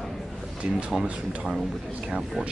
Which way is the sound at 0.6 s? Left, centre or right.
Right.